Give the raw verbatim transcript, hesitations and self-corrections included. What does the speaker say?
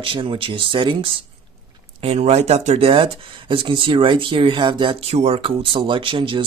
Which is settings. And right after that, as you can see right here, you have that Q R code selection. Just